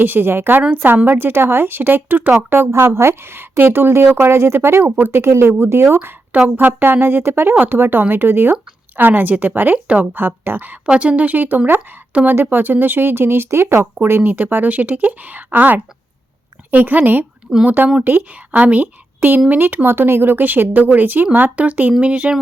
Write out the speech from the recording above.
এসে যায়। কারণ সাম্বার যেটা হয় সেটা একটু টক টক ভাব হয়, তেঁতুল দিয়েও করা যেতে পারে, ওপর থেকে লেবু দিয়েও টক ভাবটা আনা যেতে পারে, অথবা টমেটো দিয়েও আনা যেতে পারে টক ভাবটা। পছন্দসই তোমরা তোমাদের পছন্দসই জিনিস দিয়ে টক করে নিতে পারো সেটিকে। আর এখানে মোটামুটি আমি 3 মিনিট মতন এগুলোকে সেদ্ধ করেছি, মাত্র 3 মিনিটের।